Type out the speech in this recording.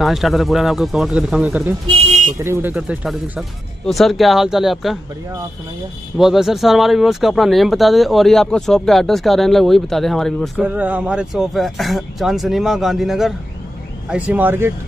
कहाँ स्टार्ट होता है पूरा मैं आपको कवर करके दिखाऊंगा करके। तो चलिए वीडियो करते हैं स्टार्ट के साथ। तो सर क्या हाल चाल है आपका? बढ़िया, आप सुनाइए। बहुत बढ़िया सर। सर हमारे व्यूअर्स का अपना नेम बता दें और ये आपका शॉप का एड्रेस क्या रहने वाला है वही बता दें हमारे व्यूअर्स को। सर हमारे शॉप है Chand cinema, Gandhinagar, IC market.